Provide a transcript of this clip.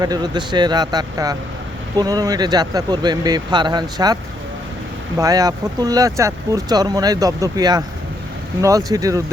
ঘাটের উদ্দেশ্যে রাত 8টা 15 মিনিটে যাত্রা করবে এমবি ফারহান 7 ভায়া ফতুল্লা, চাঁদপুর, চরমোনাই, দপদপিয়া, নলছিটির উদ্দেশ্যে।